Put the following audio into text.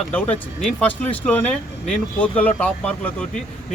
Doubt వచ్చింది. నేను first లిస్ట్లోనే నేను పోతుగల్లో టాప్ మార్కులతోటి.